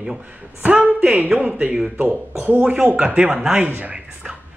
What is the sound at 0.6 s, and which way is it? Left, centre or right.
Speech, right.